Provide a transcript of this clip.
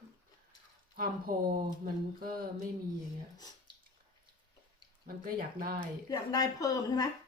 ความพอมันก็ไม่มีอย่างเงี้ย มันก็อยากได้ อยากได้เพิ่มใช่ไหม